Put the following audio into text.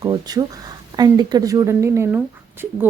And ఇక్కడ చూడండి, నేను.